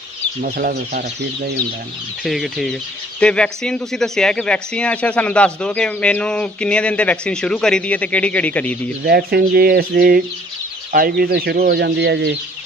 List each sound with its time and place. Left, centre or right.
0.4 s speech: right
2.2 s speech: centre
9.0 s speech: right